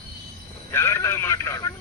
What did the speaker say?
జాగ్రత్తగా మాట్లాడు.